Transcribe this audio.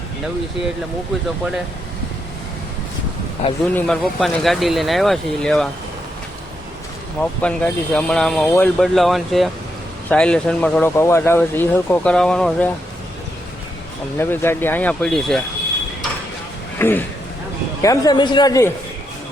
નવી છે એટલે મૂકવી તો પડે. આ જૂની મારા પપ્પાની ગાડી લઈને આવ્યા છે લેવા. મારા પપ્પાની ગાડી છે. હમણાં આમાં ઓઇલ બદલાવાનું છે, સાયલેન્સરમાં થોડોક અવાજ આવે છે, એ સરખો કરાવવાનો છે. અને નવી ગાડી અહીંયા પડી છે. કેમ છે મિશ્રાજી?